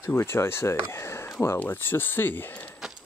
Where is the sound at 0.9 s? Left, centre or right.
Left.